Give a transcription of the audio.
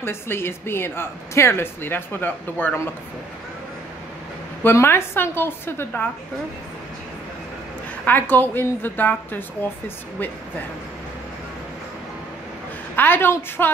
Recklessly is being carelessly. That's what the word I'm looking for. When my son goes to the doctor, I go in the doctor's office with them. I don't trust.